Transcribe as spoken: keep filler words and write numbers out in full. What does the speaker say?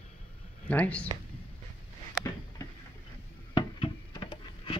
Nice.